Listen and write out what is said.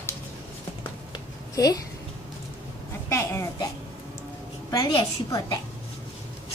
Okay. Attack and attack. Apparently a triple attack.